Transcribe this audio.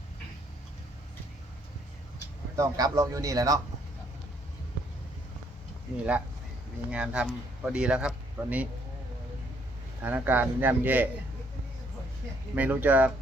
ต้องกลับลงอยู่นี่แหละเนาะ นี่แหละ มีงานทำก็ดีแล้วครับ ตอนนี้ สถานการณ์ย่ำแย่ ไม่รู้จะ